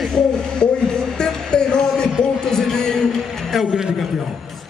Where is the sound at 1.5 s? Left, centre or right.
Left.